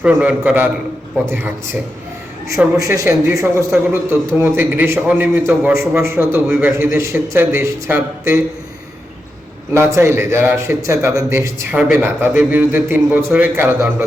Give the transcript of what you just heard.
প্রণয়ন করার পথে হাঁটছে। সর্বশেষ এনজিও সংস্থাগুলোর তথ্য মতে, গ্রিস অনিয়মিত বসবাসরত অভিবাসীদের স্বেচ্ছায় দেশ ছাড়তে না চাইলে, যারা স্বেচ্ছায় তাদের দেশ ছাড়বে না, তাদের বিরুদ্ধে 3 বছরের কারাদণ্ড।